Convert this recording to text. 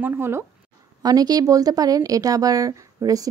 হলো? অনেকেই বলতে পারেন এটা আবার রেসিপি।